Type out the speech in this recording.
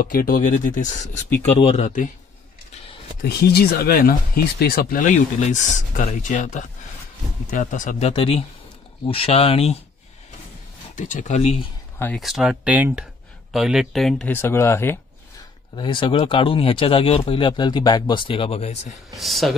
Bucket वगैरे तिथे स्पीकरवर राहते. तर ही जी जागा आहे ना, ही स्पेस आपल्याला युटिलाइज करायची आहे आता. इथे आता सध्या तरी उषा आणि त्याच्या खाली हा extra tent, toilet tent हे सगळं आहे. आता हे सगळं काढून ह्याच्या जागेवर पहिले आपल्याला ती बॅग बसते का बघायचं आहे. सगळ्या.